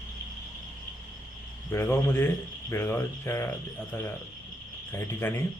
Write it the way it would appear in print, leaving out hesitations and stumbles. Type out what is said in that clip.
बेळगावमध्ये, बेळगावच्या आता काही ठिकाणी.